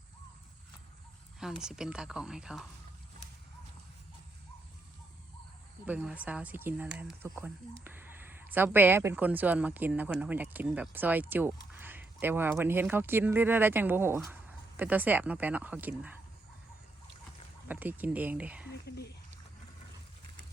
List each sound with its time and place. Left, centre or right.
1.6 s speech: centre
5.8 s speech: centre
17.7 s speech: centre
18.9 s speech: left